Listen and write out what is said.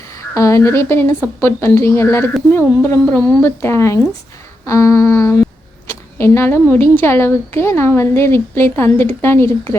நிறைய பேர் என்ன சப்போர்ட் பண்ணுறீங்க. எல்லாருக்குமே ரொம்ப ரொம்ப ரொம்ப thanks. என்னால் முடிஞ்ச அளவுக்கு நான் வந்து ரிப்ளை தந்துட்டு தான் இருக்கிறேன்.